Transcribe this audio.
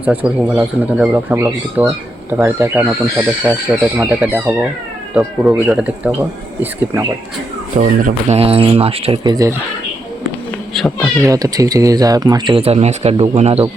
খুব ভালো আছে। নতুন ব্লগ দেখতে। তো বাড়িতে একটা নতুন সদস্য আসছে, ওটা তোমাদেরকে দেখাবো। তো পুরো ভিডিওটা দেখতে হবে, স্কিপ না করে। তো বন্ধুরা, প্রথমে আমি মাস্টার কেজের সব পাখিগুলো তো ঠিক ঠিকই, যাই হোক, মাস্টার কেজ আর ম্যাচ কার্ড ঢুকবো না। তো।